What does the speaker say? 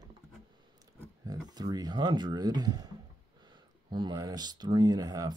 At 300, we're minus 3.5.